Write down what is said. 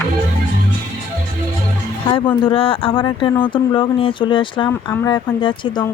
High বন্ধুরা, আবার একটা নতুন ব্লগ নিয়ে চলে আসলাম। আমরা এখন যাচ্ছি।